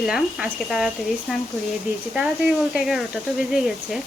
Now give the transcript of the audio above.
আজকে তাড়াতাড়ি স্নান করিয়ে দিয়েছি, তাড়াতাড়ি বলতে 11টা তো বেজে গেছে।